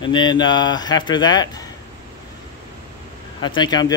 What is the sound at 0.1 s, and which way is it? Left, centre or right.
Speech, centre.